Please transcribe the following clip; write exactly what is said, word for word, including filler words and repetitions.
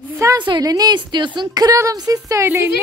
Sen söyle, ne istiyorsun? Kralım siz söyleyin.